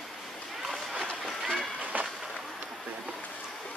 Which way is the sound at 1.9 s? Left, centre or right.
Right.